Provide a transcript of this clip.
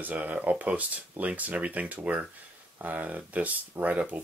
I'll post links and everything to where this write-up will